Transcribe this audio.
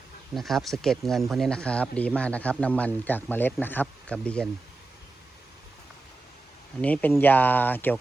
นะครับสะเก็ดเงินพวกนี้นะครับ ดีมากนะครับ น้ำมันจากเมล็ดนะครับกระเบียน อันนี้เป็นยาเกี่ยว